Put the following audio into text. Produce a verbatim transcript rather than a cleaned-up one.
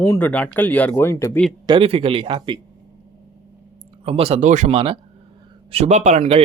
மூன்று நாட்கள் you are going to be terrifically happy. ரொம்ப சந்தோஷமான சுப பலன்கள்.